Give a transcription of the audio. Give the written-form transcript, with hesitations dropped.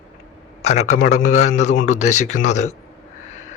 അനക്കമടങ്ങുക എന്നതുകൊണ്ട് ഉദ്ദേശിക്കുന്നത്.